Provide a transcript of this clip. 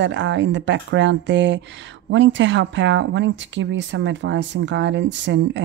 That are in the background there, wanting to help out, wanting to give you some advice and guidance and